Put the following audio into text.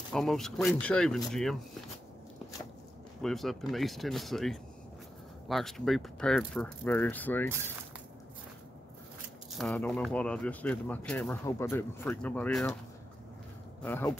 Almost clean shaven Jim. Lives up in East Tennessee. Likes to be prepared for various things. I don't know what I just did to my camera. Hope I didn't freak nobody out. I hope.